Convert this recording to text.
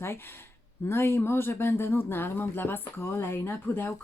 No i może będę nudna, ale mam dla Was kolejne pudełko.